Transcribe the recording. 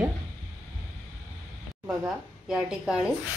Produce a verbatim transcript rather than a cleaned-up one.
बघा या ठिकाणी.